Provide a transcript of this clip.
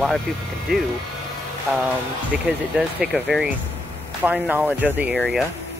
Lot of people can do, because it does take a very fine knowledge of the area.